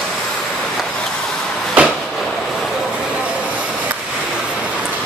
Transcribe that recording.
(no speech)